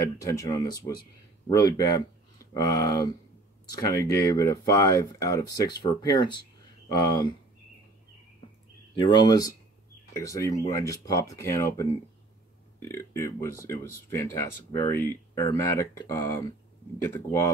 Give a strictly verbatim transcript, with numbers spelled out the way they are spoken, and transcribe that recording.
Retention on this was really bad. Um, it's kind of gave it a five out of six for appearance. Um, the aromas, like I said, even when I just popped the can open, it, it was it was fantastic. Very aromatic. Um, you get the guava.